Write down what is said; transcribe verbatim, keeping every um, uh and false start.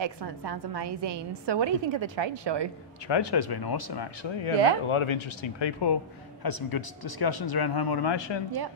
Excellent, sounds amazing. So what do you think of the trade show? Trade show's been awesome, actually. Yeah, Yeah? Met a lot of interesting people, had some good discussions around home automation. Yep.